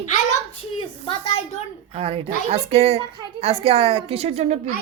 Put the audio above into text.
I love cheese, but I don't. আর এটা আজকে আজকে কিসের জন্য?